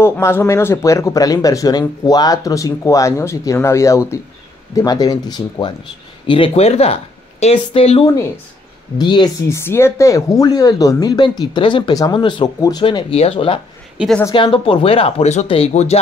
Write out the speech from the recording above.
Más o menos se puede recuperar la inversión en 4 o 5 años y tiene una vida útil de más de 25 años. Y recuerda, este lunes 17 de julio del 2023 empezamos nuestro curso de energía solar y te estás quedando por fuera. Por eso te digo ya.